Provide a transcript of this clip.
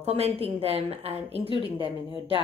fermenting them and including them in your diet.